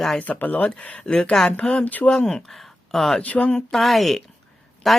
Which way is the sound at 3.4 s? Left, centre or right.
Left.